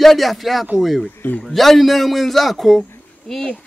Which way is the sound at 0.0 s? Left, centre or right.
Centre.